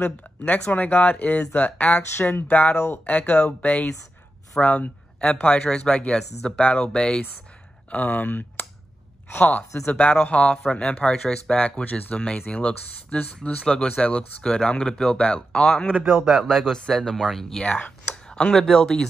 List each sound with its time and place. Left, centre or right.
0.5 s speech: left; by 7.2 s centre
7.9 s speech: left
9.4 s speech: left
11.6 s speech: left
16.1 s speech: centre
17.6 s speech: left
18.2 s a sound: centre
18.6 s speech: centre